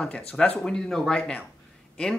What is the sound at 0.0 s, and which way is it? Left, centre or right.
Speech, centre.